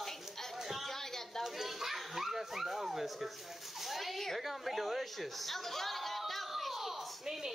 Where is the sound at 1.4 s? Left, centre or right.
Centre.